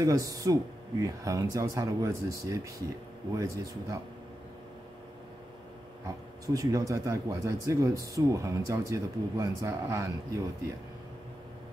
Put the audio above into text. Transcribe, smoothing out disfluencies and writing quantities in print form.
这个竖与横交叉的位置写撇，不会接触到。好，出去以后再带过来，在这个竖横交接的部分再按右点。